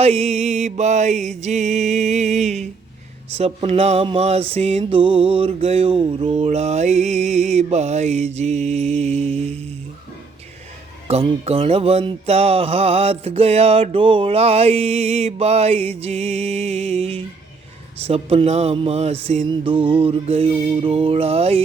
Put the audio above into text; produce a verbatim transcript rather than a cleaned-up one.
બાઈજી, સપનામાં સિંદૂર ગયું રોળાઈ બાઈજી. કંકણવંતા હાથ ગયા ઢોળાઈ બાઈજી, સપનામાં સિંદૂર ગયું રોળાઈ.